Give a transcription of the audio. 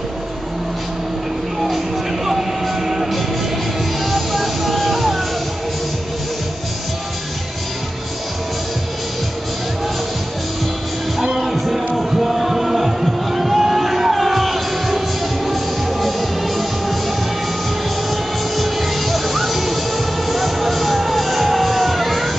Allez, excellent point.